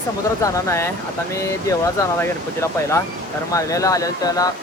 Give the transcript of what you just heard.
समुद्रात जाणार नाही आता, मी देवळात जाणार आहे गणपतीला पहिला, कारण मागल्याला आलेलं त्याला.